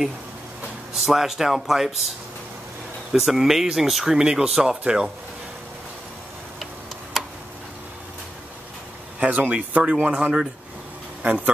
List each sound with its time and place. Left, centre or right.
0.9 s speech: centre
3.1 s speech: centre
7.2 s tick: centre
9.2 s speech: right